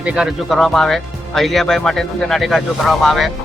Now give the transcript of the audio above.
નાટિકા રજૂ કરવામાં આવે, અહિલ્યાબાઈ માટેનું તે નાટિકા રજૂ કરવામાં આવે.